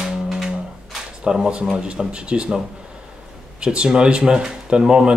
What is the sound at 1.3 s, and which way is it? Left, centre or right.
Speech, right.